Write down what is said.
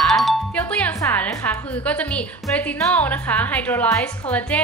ยกตัวอย่างสารนะคะ คือก็จะมีเรตินอลนะคะ hydrolyzed collagen.